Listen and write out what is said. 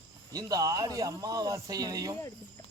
இந்த ஆடி அமாவாசையிலையும்.